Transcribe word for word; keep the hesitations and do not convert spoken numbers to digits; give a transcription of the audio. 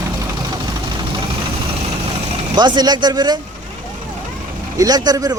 Bus ಇಲ್ಲಾಕ್ ತರ್ಬಿರಿ, ಇಲ್ಲಾಕ್ ತರ್ಬಿರಿ.